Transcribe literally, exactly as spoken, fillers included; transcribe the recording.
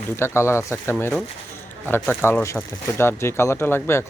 দুইটা কালার আছে, একটা মেরুন আর একটা কালোর সাথে। তো যার যে কালারটা লাগবে।